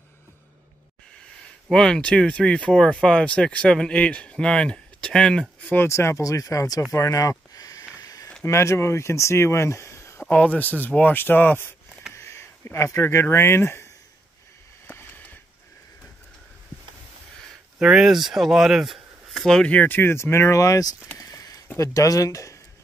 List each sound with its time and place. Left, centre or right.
1.7 s speech: centre
5.9 s speech: left
8.0 s a sound: left
8.5 s speech: left
10.2 s speech: left
12.1 s speech: left
15.0 s a sound: left
17.7 s speech: centre
19.7 s speech: centre
20.0 s speech: left
21.2 s a sound: left
21.7 s speech: left